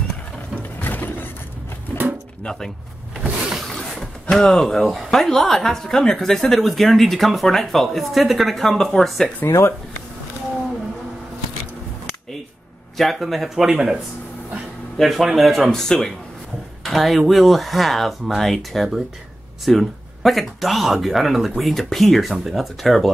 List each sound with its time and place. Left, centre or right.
0.6 s mechanisms: left
3.7 s a sound: centre
4.8 s speech: centre
9.5 s speech: left
12.9 s speech: centre
13.7 s speech: centre
15.0 s speech: centre
15.7 s speech: centre